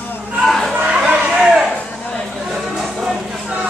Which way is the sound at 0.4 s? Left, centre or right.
Centre.